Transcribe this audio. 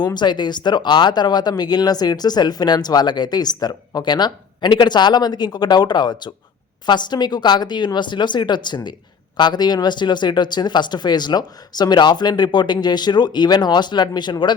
Rooms అయితే ఇస్తారు. ఆ తర్వాత మిగిలిన seats self finance వాళ్ళకైతే ఇస్తారు. ఓకేనా? అండ్ ఇక్కడ చాలా మందికి ఇంకొక డౌట్ రావచ్చు. ఫస్ట్ మీకు కాకతీయ యూనివర్సిటీలో సీట్ వచ్చింది, కాకతీయ యూనివర్సిటీలో సీట్ వచ్చింది ఫస్ట్ ఫేజ్లో. సో మీరు ఆఫ్లైన్ రిపోర్టింగ్ చేసిర్రు, even hostel admission కూడా.